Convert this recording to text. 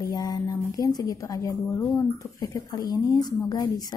Nah, mungkin segitu aja dulu untuk review kali ini. Semoga bisa.